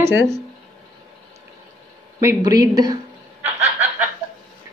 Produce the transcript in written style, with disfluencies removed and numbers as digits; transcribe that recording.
May breed.